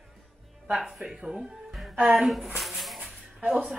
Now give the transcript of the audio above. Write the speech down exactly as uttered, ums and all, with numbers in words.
That's pretty cool. Um, I also